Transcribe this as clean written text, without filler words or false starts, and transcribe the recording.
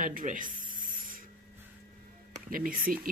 Dress. Let me see.